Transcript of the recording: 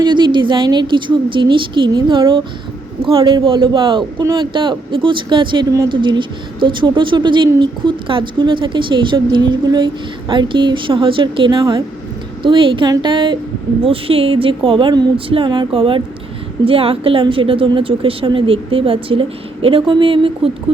যদি ডিজাইনের কিছু জিনিস কিনি, ধরো ঘরের বলো বা কোনো একটা গোছগাছের মতো জিনিস, তো ছোটো ছোটো যে নিখুঁত কাজগুলো থাকে সেই সব জিনিসগুলোই আর কি সহজে কেনা হয়। তো এইখানটায় বসে যে কবার মুছলাম আর কবার যে আঁকলাম সেটা তোমরা চোখের সামনে দেখতেই পাচ্ছিলে। এরকমই আমি খুঁত খুঁত।